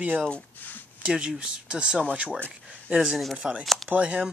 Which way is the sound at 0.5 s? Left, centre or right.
Left.